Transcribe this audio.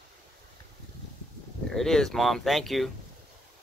There it is, Mom. Thank you.